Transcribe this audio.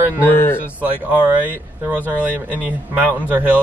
And it was just like, all right, there wasn't really any mountains or hills.